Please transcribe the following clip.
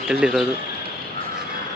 ಇರೋದು.